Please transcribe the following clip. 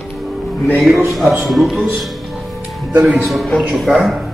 Negros absolutos, un televisor 8K.